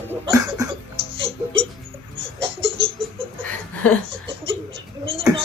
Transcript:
なんで犬の